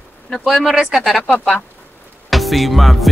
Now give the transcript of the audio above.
No podemos rescatar a papá.